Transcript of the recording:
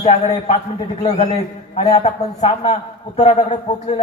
आकडे 5 मिनिटे डिक्लेअर झाले आणि आता पण सामना उत्तरार्धाकडे पोहोचलेला.